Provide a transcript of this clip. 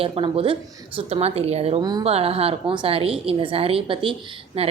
பண்ணும்போது சுத்தமாக தெரியாது. ரொம்ப அழகாக இருக்கும் சாரீ. இந்த சாரீ பற்றி நிறைய.